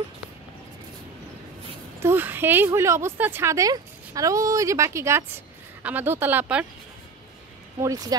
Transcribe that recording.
তো এই হলো অবস্থা ছাদের। আর ওই যে বাকি গাছ, আমার দোতলা আপার মরিচ গাছ।